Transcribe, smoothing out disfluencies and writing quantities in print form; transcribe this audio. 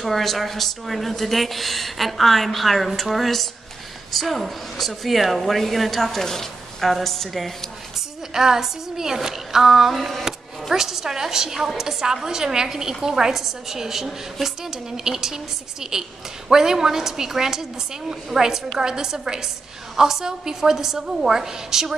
Torres, our historian of the day, and I'm Hiram Torres. So, Sophia, what are you going to talk about us today? Susan B. Anthony. First to start off, she helped establish American Equal Rights Association with Stanton in 1868, where they wanted to be granted the same rights regardless of race. Also, before the Civil War, she worked